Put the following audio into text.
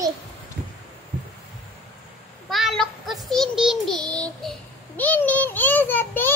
Malok ko si Dindin. Dindin is a